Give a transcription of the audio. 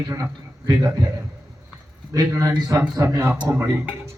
જણા ભેગા થયા, બે જણાની સામ સામે આંખો મળી.